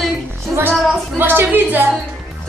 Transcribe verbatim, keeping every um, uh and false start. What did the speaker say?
Się znalazł w tej Właśnie widzę.